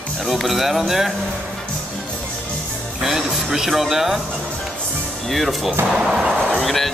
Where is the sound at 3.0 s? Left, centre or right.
Centre.